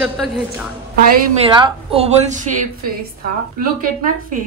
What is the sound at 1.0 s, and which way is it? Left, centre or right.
Speech, centre.